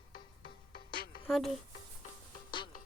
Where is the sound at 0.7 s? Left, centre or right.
Left.